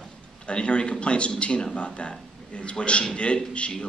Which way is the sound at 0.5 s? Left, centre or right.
Left.